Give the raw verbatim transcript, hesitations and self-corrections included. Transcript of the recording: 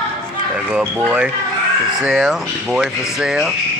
There go a boy for sale. Boy for sale.